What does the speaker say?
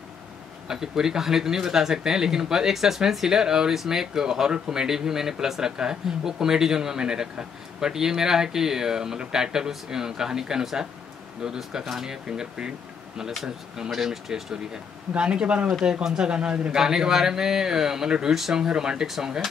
बाकी पूरी कहानी तो नहीं बता सकते हैं, लेकिन बस एक सस्पेंस थ्रिलर और इसमें एक हॉरर कॉमेडी भी मैंने प्लस रखा है, वो कॉमेडी जोन में मैंने रखा है। बट ये मेरा है कि मतलब टाइटल उस कहानी के अनुसार दो दोस्त का कहानी है, फिंगरप्रिंट मतलब murder mystery story है। गाने के बारे में बताइए, कौन सा गाना आज रिकॉर्ड किया गाने के बारे में मतलब डुएट सॉन्ग है, रोमांटिक सॉन्ग है।